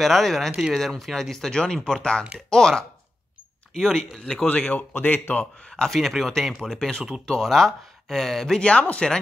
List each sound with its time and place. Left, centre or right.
0.0 s speech: centre
4.5 s speech: left
4.9 s speech: left
5.6 s speech: centre
8.5 s speech: centre